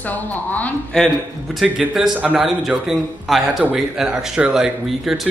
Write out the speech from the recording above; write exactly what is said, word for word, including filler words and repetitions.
So long. And to get this, I'm not even joking, I had to wait an extra like week or two.